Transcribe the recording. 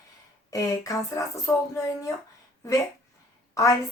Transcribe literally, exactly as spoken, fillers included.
E, kanser hastası olduğunu öğreniyor ve ailesi.